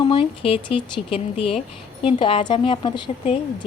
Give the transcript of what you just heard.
সময় খেয়েছি চিকেন দিয়ে, কিন্তু আজ আমি আপনাদের সাথে যে